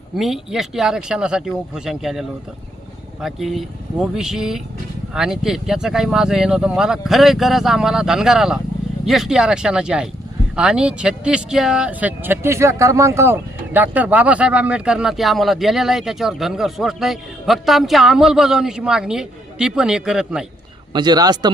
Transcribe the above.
मी ST आरक्षणासाठी उपोषण केलेलं होतं. बाकी OBC आणि ते त्याचं काही माझं हे नव्हतं. मला खरं गरज आम्हाला धनगराला ST आरक्षणाची आहे आणि 36व्या क्रमांकावर डॉक्टर बाबासाहेब आंबेडकरांना ते आम्हाला दिलेलं आहे. त्याच्यावर धनगर स्वस्त आहे. फक्त आमची अंमलबजावणीची मागणी आहे, ती पण हे करत नाही. म्हणजे रास्त.